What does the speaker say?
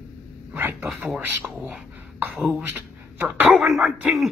Right before school closed for COVID-19.